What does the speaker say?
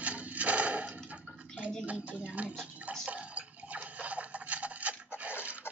Okay, I didn't mean to do that. I meant to do this.